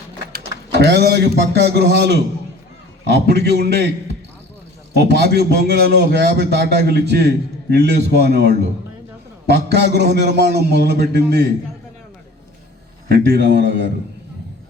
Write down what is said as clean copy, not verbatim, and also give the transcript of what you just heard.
పేదలకి పక్కా గృహాలు అప్పటికి ఉండే ఓ 25 బొంగులను ఒక 50 తాటాకులు ఇచ్చి ఇల్లు వేసుకో అనేవాళ్ళు. పక్కా గృహ నిర్మాణం మొదలుపెట్టింది ఎన్టీ రామారావు గారు.